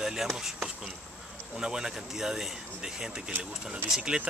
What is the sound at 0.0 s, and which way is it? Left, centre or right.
Speech, centre.